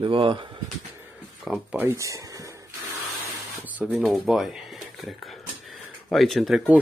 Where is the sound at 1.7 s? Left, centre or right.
Right.